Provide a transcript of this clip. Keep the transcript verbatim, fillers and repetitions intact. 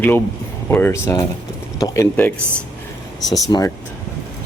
Globe or sa Talk and Text, sa Smart.